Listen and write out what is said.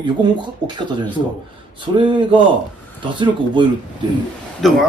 横も大きかったじゃないですか。それが脱力を覚えるって。でも。